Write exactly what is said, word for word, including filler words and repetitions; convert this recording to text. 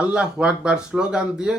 আল্লাহু আকবার স্লোগান দিয়ে।